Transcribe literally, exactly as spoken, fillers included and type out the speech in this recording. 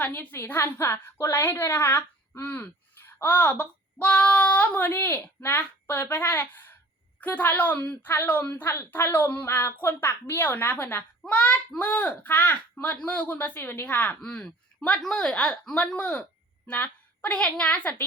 พันยี่สิบสี่ท่านค่ะ กดไลค์ให้ด้วยนะคะ อืมอ้อบอบอมือนี่นะ เปิดไปท่านไหน คือถล่มถล่มถถล่มอ่าคนปากเบี้ยวนะเพื่อนนะมัดมือค่ะมัดมือคุณประสิทธิ์สวัสดีค่ะ อืมมัดมือเออมัดมือนะไม่ได้เหตุงานสติ